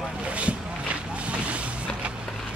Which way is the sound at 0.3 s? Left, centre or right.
Right.